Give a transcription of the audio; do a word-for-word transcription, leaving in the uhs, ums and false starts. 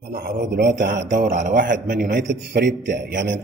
أنا هروح دلوقتي أدور على واحد مان يونايتد في الفريق بتاعي يعني.